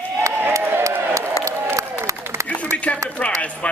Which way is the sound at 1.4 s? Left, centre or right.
Right.